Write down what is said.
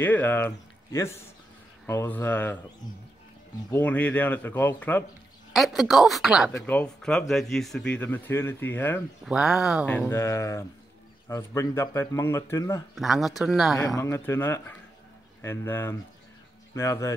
Yeah, yes. I was born here down at the golf club. At the golf club? At the golf club. That used to be the maternity home. Wow. And I was bringed up at Mangatuna. Mangatuna. Yeah, Mangatuna. And now the